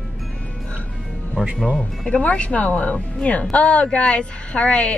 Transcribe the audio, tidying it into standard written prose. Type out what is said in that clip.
Marshmallow. Like a marshmallow, yeah. Oh guys, all right.